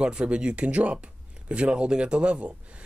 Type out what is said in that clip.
God forbid you can drop if you're not holding at the level.